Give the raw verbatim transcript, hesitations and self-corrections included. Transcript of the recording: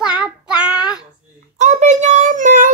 Papa. Open your mouth.